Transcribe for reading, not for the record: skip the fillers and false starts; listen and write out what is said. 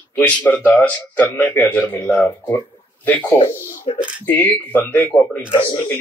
तो इस बर्दाश्त करने पे अजर मिलना है आपको। देखो, एक बंदे को अपनी नस्ल के।